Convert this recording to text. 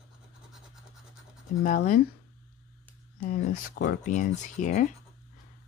The melon and the scorpions here.